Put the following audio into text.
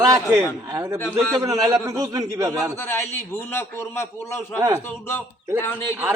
রাখেন, তাহলে বুঝাইতে হবে না, নাহলে আপনি বুঝবেন কিভাবে? তোমাদের আইলি ভুনা কোরমা পোলাও সমস্ত উঠাও এখন এই।